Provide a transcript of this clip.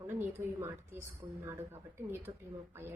నీతో ఈ మాట తీసుకున్నాడు కాబట్టి, నీతో టీమప్ అయ్యాడు.